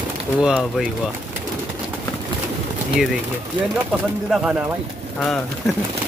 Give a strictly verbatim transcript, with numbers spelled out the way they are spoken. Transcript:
वाह भाई वाह, ये देखिए, ये इनका पसंदीदा खाना है भाई। हाँ।